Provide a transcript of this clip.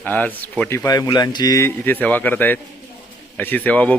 आज 45 मुलांची इथे सेवा करत आहेत. अशी सेवा बघ.